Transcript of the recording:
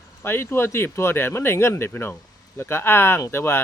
ไปทั่วทีปทั่วแดนมันได้เงินเด้พี่น้อง แล้วก็อ้างแต่ว่า